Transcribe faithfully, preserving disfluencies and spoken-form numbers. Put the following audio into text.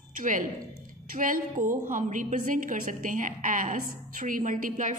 Twelve. Twelve को हम represent कर सकते हैं as three multiply.